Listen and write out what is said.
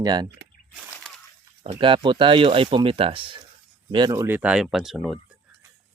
Yan. Pagka po tayo ay pumitas, meron ulit tayong pansunod.